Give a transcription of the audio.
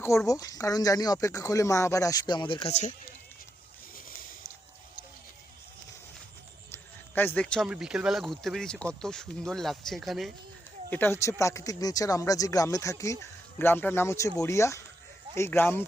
করব, কারণ জানি অপেক্ষা করলে মা আবার আসবে আমাদের কাছে। গাইস দেখছো আমি বিকেলবেলা ঘুরতে বেরিয়েছি, কত সুন্দর লাগছে এখানে। এটা হচ্ছে প্রাকৃতিক নেচার। আমরা যে গ্রামে থাকি, গ্রামটার নাম হচ্ছে বড়িয়া। এই গ্রাম।